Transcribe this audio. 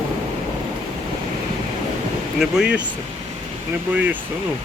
Не боїшся? Не боїшся, ну.